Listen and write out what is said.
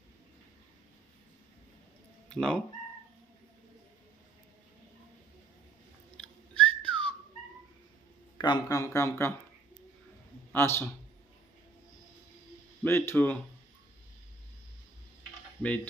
Now come, come, come, come. আসো Mithu, Mithu.